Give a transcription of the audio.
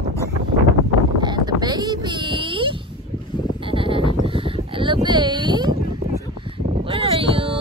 And the baby. Hello, babe. Where are you?